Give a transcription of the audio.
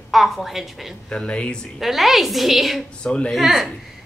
Awful henchmen. They're lazy. They're lazy. So lazy.